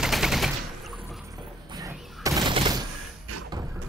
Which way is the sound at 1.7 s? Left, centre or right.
Centre.